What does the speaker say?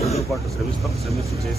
రోజుల పాటు శ్రమిస్తాం. శ్రమించి చేసి.